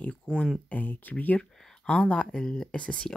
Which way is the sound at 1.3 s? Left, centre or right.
Centre.